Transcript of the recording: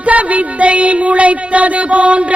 வித்தை முளைத்தது போன்ற.